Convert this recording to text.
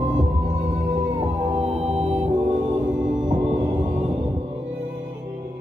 (no speech)